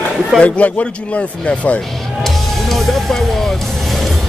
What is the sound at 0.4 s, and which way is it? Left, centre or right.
Speech, left.